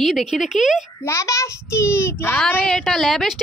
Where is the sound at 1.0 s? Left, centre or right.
Left.